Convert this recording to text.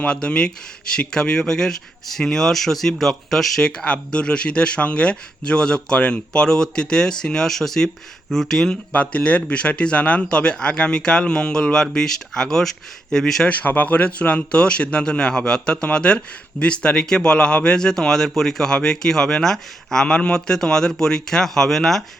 মাধ্যমিক শিক্ষা বিভাগের সিনিয়র সচিব ডক্টর শেখ আব্দুর রশিদের সঙ্গে যোগাযোগ করেন। পরবর্তীতে সিনিয়র সচিব রুটিন বাতিলের বিষয়টি জানান। তবে আগামীকাল মঙ্গলবার 20 আগস্ট এ বিষয়ে সভা করে চূড়ান্ত সিদ্ধান্ত নেওয়া হবে। অর্থাৎ তোমাদের 20 তারিখে বলা হবে যে তোমাদের পরীক্ষা হবে কি হবে না। আমার মতে তোমাদের পরীক্ষা হবে না।